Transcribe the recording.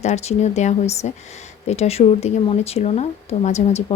দারচিনিও দেওয়া হয়েছে। তো এটা শুরুর দিকে মনে ছিল না, তো মাঝামাঝি।